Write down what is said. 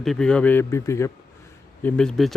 Pickup, FB pickup, MH 42.